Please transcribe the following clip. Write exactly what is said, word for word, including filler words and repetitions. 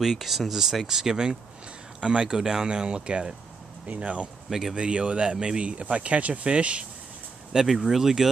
Week, since it's Thanksgiving, I might go down there and look at it. You know, make a video of that. Maybe if I catch a fish, that'd be really good.